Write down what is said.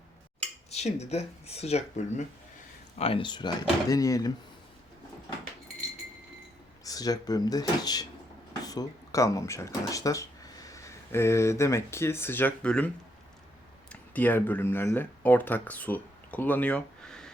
Şimdi de sıcak bölümü aynı sürahide deneyelim. Sıcak bölümde hiç su kalmamış arkadaşlar. Demek ki sıcak bölüm diğer bölümlerle ortak su kullanıyor.